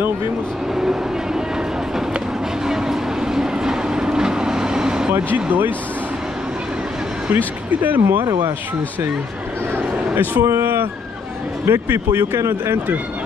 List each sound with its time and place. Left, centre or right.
0.7 s vehicle: centre
2.6 s train: centre
5.1 s speech: right
7.3 s speech: right
10.1 s a man's voice: right
11.6 s speech: right